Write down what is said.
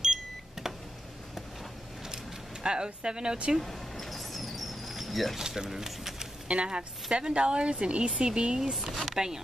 I owe 702? Yes, 702. And I have $7 in ECBs. Bam.